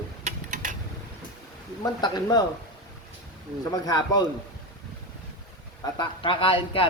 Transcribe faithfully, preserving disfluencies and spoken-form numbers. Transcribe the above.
Mantakin mo. Sa maghapon. Tata- kakain ka.